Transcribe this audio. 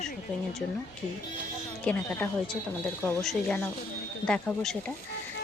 শপিংয়ের জন্য কি কেনাকাটা হয়েছে তোমাদেরকে অবশ্যই দেখাবো সেটা।